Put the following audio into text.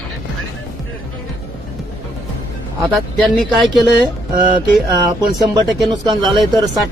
आता त्यांनी काय केलंय की आपण 100% नुकसान झालंय तर 60.